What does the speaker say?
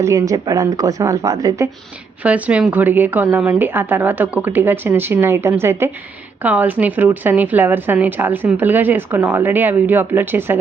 అని చెప్పాడు. అందుకోసం వాళ్ళ ఫాదర్ అయితే ఫస్ట్ మేము గొడిగే కొన్నామండి. ఆ తర్వాత ఒక్కొక్కటిగా చిన్న చిన్న ఐటమ్స్ అయితే కావాల్సిన ఫ్రూట్స్ అని, ఫ్లవర్స్ అని చాలా సింపుల్గా చేసుకున్నాం. ఆల్రెడీ ఆ వీడియో అప్లోడ్ చేశా.